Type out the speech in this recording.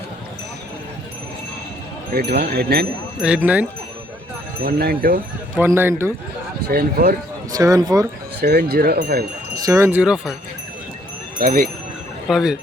8189. 89. 192. 192. 74. 74. 705. 705. Ravi. Ravi.